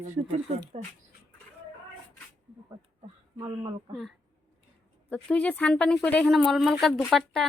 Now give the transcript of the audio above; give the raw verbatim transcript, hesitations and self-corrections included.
সুতির কুর্তা, দুপাট্টা মলমলকা। তো তুই যে সানপানি করে এখানে মলমলকার দুপাট্টা।